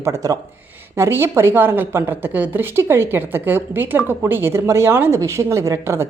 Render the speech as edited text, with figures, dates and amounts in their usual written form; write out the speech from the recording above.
படுத்துகிறோம். நிறைய பரிகாரங்கள் பண்ணுறதுக்கு, திருஷ்டி கழிக்கிறதுக்கு, வீட்டில் இருக்கக்கூடிய எதிர்மறையான இந்த விஷயங்களை விரட்டுறதுக்கு.